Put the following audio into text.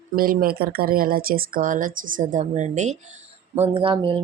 Meal maker curry ఎలా చేసుకోవాలో చూసేద్దాం రండి. ముందుగా మీల్